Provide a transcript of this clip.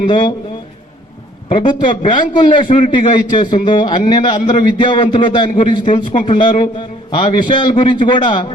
ప్రభుత్వ బ్యాంకుల్నే షూరిటీగా ఇచ్చేస్తుందో అందరూ విద్యావంతులు దాని గురించి తెలుసుకుంటున్నారు. ఆ విషయాల గురించి కూడా.